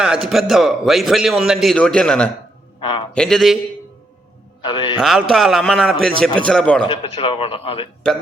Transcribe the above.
అతిపెద్ద వైఫల్యం ఉందంటే ఇది ఒకటే నాన్న. ఏంటిది? అదే వాళ్ళతో వాళ్ళ అమ్మ నాన్న పేరు చెప్పించలేకపోవడం. చెప్పించలేకపోవడం. అదే. పెద్ద.